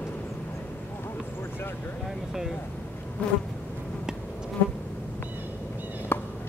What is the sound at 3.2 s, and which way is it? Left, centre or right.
Bee, left.